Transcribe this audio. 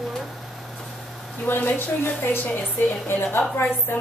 You want to make sure your patient is sitting in an upright